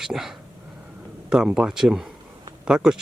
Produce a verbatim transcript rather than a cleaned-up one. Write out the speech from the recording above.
Там бачимо також.